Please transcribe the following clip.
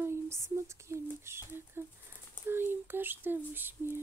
Moim smutkiem i grzechem, moim każdym uśmiechem.